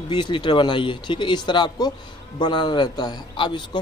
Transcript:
20 litre बनाइए, ठीक है। इस तरह आपको बनाना रहता है। अब इसको।